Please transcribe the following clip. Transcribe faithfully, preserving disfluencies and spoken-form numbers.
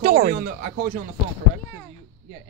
Story. On the, I called you on the phone, correct? Yeah. You, yeah.